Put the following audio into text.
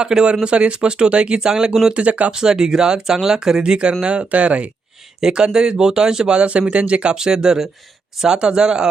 आकडेवारीनुसार हे स्पष्ट होत आहे की चांगल्या गुणवत्तेच्या कापसासाठी ग्राहक चांगला खरेदी करण्यास तयार आहे. एकंदरीत बहुतांश बाजार समित्यांचे कापसाचे दर 7,000.